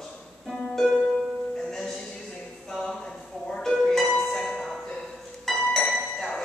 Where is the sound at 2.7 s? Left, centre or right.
Centre.